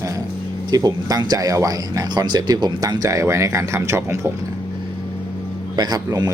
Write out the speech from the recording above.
ที่ผมตั้งใจเอาไว้นะคอนเซปต์ที่ผมตั้งใจเอาไว้ในการทำ shop ของผมนะ ไปครับลงมือ